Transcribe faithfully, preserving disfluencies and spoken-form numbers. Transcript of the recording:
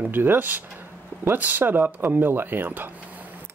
Do this. Let's set up a milliamp.